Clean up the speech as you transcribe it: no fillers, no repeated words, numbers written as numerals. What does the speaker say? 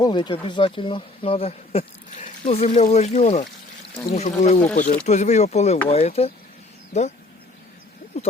Полить обов'язково треба. Ну, земля увлажнена, тому що були опади. Тобто ви його поливаєте, да? Ну,